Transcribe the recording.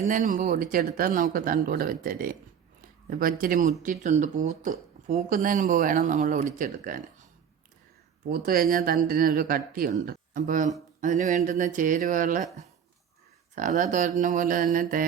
എന്നതിന് മുമ്പ് ഒടിച്ചെടുത്താൽ നമുക്ക് തണ്ടൂടെ വെച്ചരിയും. ഇപ്പം ഇച്ചിരി മുറ്റിയിട്ടുണ്ട്. പൂക്കുന്നതിന് മുമ്പ് വേണം നമ്മൾ ഒടിച്ചെടുക്കാൻ. പൂത്ത് കഴിഞ്ഞാൽ തണ്ടിനൊരു കട്ടിയുണ്ട്. അപ്പം അതിന് വേണ്ടുന്ന ചേരുവകൾ സാധാ തോരനെ പോലെ തന്നെ.